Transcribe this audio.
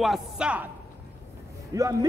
Are sad. You are.